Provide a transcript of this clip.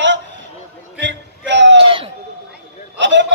अभय।